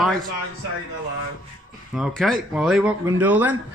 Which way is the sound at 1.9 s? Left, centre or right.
Centre.